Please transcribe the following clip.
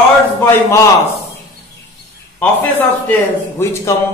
By mass of a substance which.